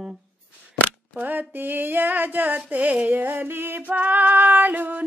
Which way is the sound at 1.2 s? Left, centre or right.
Right.